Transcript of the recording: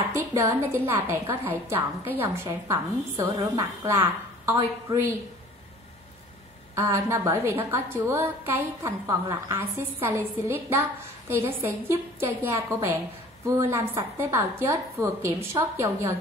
Tiếp đến đó chính là bạn có thể chọn cái dòng sản phẩm sữa rửa mặt là Oil Free. Nó bởi vì nó có chứa cái thành phần là axit salicylic đó, thì nó sẽ giúp cho da của bạn vừa làm sạch tế bào chết, vừa kiểm soát dầu nhờn.